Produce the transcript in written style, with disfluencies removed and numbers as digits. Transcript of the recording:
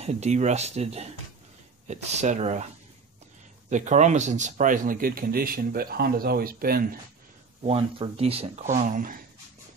Derusted, etc. The chrome is in surprisingly good condition, but Honda's always been one for decent chrome.